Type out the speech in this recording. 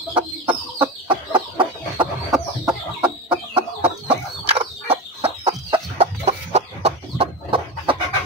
(no speech)